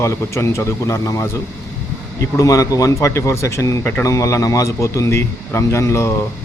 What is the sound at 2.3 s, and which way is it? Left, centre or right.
Speech, left.